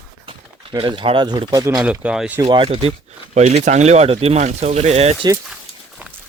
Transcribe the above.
इकडे झाडा झुडपातून आलो होतो. अशी वाट होती पहिली, चांगली वाट होती, माणसं वगैरे यायची.